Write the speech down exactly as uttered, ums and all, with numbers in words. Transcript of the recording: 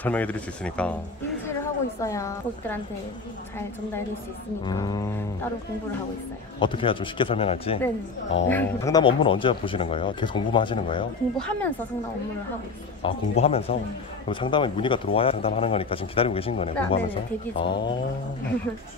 설명해 드릴 수 있으니까. 인지를 하고 있어야 고객들한테 잘 전달될 수 있으니까 음, 따로 공부를 하고 있어요. 어떻게 해야 좀 쉽게 설명할지? 네. 어, 상담 업무는 언제 보시는 거예요? 계속 공부만 하시는 거예요? 공부하면서 상담 업무를 하고 있어요. 아, 공부하면서? 그럼 상담에 문의가 들어와야 상담하는 거니까 지금 기다리고 계신 거네요, 공부하면서? 네, 네, 대기 중. 아.